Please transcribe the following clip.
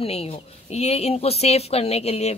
नहीं हो, ये इनको सेव करने के लिए।